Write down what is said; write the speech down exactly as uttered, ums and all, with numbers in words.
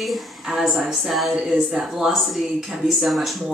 As I've said, is that velocity can be so much more.